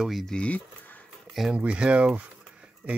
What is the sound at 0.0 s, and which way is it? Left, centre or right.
Speech, centre.